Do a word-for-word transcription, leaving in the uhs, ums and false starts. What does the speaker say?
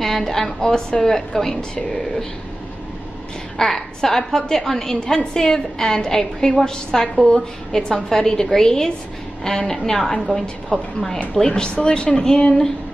And I'm also going to, all right, so I popped it on intensive and a pre-wash cycle. It's on thirty degrees. And now I'm going to pop my bleach solution in.